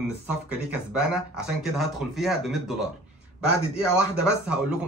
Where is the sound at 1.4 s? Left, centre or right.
Centre.